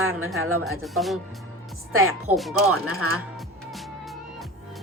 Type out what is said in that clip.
างนะคะ เราอาจจะต้อง แสกผมก่อนนะคะ